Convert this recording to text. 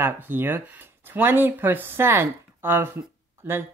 Out here, 20% of the